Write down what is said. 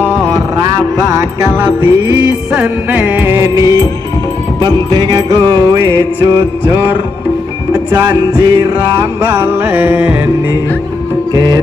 Ora bakal diseneni, penting kowe jujur, janji ra mbaleni.